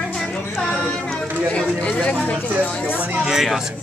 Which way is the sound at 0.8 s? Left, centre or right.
Centre.